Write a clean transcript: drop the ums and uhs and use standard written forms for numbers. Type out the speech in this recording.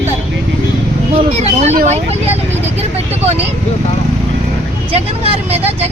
ఇన్ని రకాల వైఫల్యాలు మీ దగ్గర పెట్టుకొని జగన్ గారి మీద.